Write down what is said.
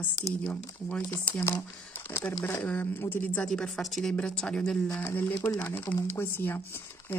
Fastidio, vuoi che siano utilizzati per farci dei bracciali o delle collane, comunque sia.